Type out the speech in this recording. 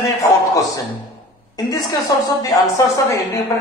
The fourth question. In this case also the answers are independent.